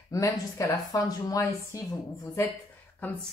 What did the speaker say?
Même jusqu'à la fin du mois ici, vous êtes comme si